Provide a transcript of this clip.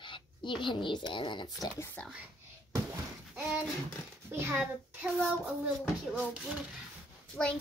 You can use it and then it stays, so yeah. And we have a pillow, a little cute little blue blanket.